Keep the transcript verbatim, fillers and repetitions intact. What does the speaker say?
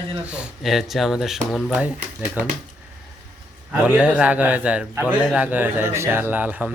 এ হচ্ছে আমাদের সুমন ভাই, দেখুন বললে রাগ হয়ে যায়, বললে রাগ হয়ে যায় ইনশাআল্লাহ। আলহামদুলিল্লাহ।